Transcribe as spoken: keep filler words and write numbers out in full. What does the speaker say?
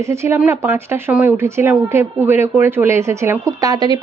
এসেছিলাম না, পাঁচটার সময় উঠেছিলাম, উঠে উবেরে করে চলে এসেছিলাম খুব তাড়াতাড়ি।